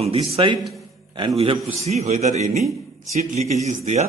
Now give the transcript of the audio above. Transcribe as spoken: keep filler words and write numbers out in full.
This side, and we have to see whether any seed leakage is there.